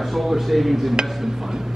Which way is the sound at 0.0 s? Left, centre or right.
Centre.